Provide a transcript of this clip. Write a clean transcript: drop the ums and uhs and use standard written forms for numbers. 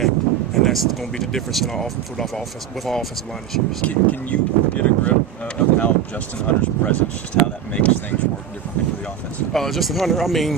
And that's going to be the difference in our offense, with our offensive line this year. Can you get a grip of how Justin Hunter's presence, just how that makes things work differently for the offense? Justin Hunter, I mean,